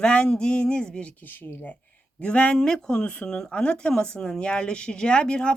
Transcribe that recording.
Güvendiğiniz bir kişiyle güvenme konusunun ana temasının yerleşeceği bir hafta.